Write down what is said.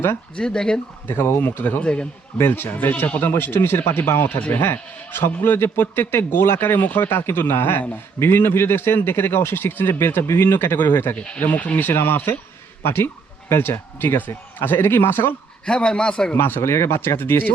জি দেখেন, দেখা বাবু মুখটা দেখো। দেখেন। বেলচা, বেলচা প্রধান বৈশিষ্ট্য নিচের পাটি বাঁও থাকবে। হ্যাঁ, সবগুলো যে প্রত্যেকটা গোল আকারে মুখ হবে তার কিন্তু না। হ্যাঁ, বিভিন্ন ভিডিও দেখছেন, দেখে দেখে অবশ্যই শিখছেন যে বেলচা বিভিন্ন ক্যাটাগরি হয়ে থাকে। এটা মুখ নিচে নামা আছে, পাটি বেলচা, ঠিক আছে। আচ্ছা, এটা কি মা ছাগল? হ্যাঁ ভাই, মা ছাগল। মা ছাগল, এর আগে বাচ্চা কাচ্চা দিয়েছে।